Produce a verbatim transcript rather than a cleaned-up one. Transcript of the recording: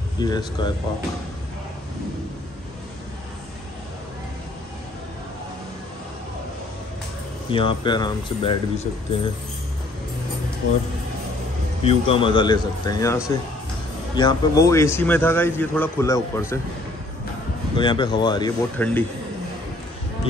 ये है sky park. यहाँ पे आराम से बैठ भी सकते हैं और व्यू का मज़ा ले सकते हैं यहाँ से। यहाँ पे वो एसी में था गाइस, ये थोड़ा खुला है ऊपर से, तो यहाँ पे हवा आ रही है बहुत ठंडी।